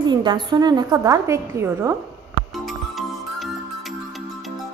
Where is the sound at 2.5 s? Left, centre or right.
Centre.